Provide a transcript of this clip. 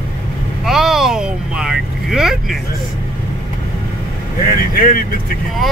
Oh my goodness. And he missed again.